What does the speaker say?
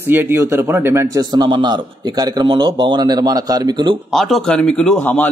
CITU తరపున demand చేస్తున్నామన్నారు. ఈ కార్యక్రమంలో భవన నిర్మాణ కార్మికులు, ఆటో కార్మికులు, హమాలీ.